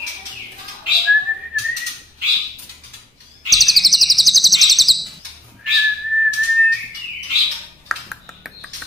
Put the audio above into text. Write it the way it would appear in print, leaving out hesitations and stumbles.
(no speech)